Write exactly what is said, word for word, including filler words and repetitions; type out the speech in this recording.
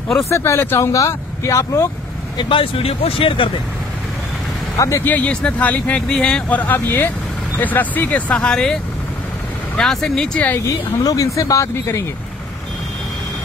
और उससे पहले चाहूंगा कि आप लोग एक बार इस वीडियो को शेयर कर दें। अब देखिए, ये इसने थाली फेंक दी है और अब ये इस रस्सी के सहारे यहाँ से नीचे आएगी। हम लोग इनसे बात भी करेंगे।